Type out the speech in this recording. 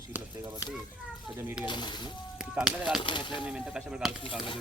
షీట్లు వస్తాయి కాబట్టి కొంచెం నీట్గా వెళ్దాం అనుకుంటున్నాం. ఈ కంకులు కాలుస్తున్నాం. ఎట్లా మేము ఎంత కష్టపడి కాలుస్తున్నాం కంకులు.